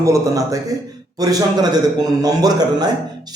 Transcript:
দুর্বলতা না থাকে, পরিসংখ্যানে যাতে কোনো নম্বর কাটা নাই।